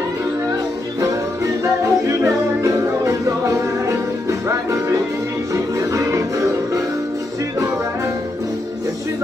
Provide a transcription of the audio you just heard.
You know, it's all right, right with me. She's an angel. She's all right. Yeah, she's.